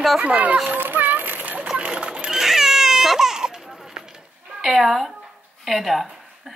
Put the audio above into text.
Darf man nicht. Komm. Er da.